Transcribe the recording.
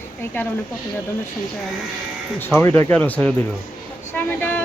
এই কারণে প্রতিবেদনের সঙ্গে আলো। স্বামীটা কেন ছেড়ে দিল? স্বামীটা।